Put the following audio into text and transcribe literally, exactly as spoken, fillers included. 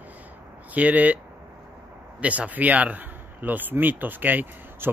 Quiere desafiar los mitos que hay sobre.